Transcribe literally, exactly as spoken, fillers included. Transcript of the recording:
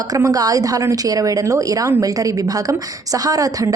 అక్రమంగా ఆయుధాలను చేరవేయడంలో Iran military విభాగం సహారా థండర్.